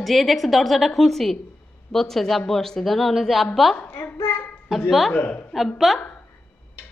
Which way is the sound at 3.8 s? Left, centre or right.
Left.